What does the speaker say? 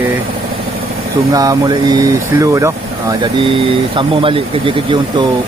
Sungai mulai slow dah. Jadi sambung balik kerja-kerja untuk.